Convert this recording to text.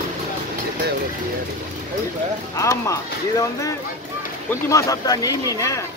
ஆமாம், இதை வந்து கொஞ்சமாக சாப்பிட்டா நெய் மீன்.